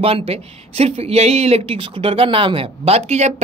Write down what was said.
पे सिर्फ यही इलेक्ट्रिक स्कूटर का नाम है। बात की जाए।